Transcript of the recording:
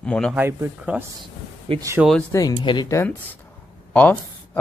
monohybrid cross, which shows the inheritance of